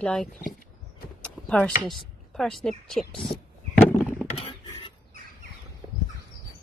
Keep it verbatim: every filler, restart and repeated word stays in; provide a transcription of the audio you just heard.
Like parsnip, parsnip chips.